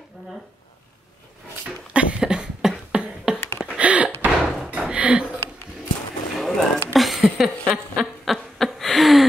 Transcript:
Mm-hmm. Hold on.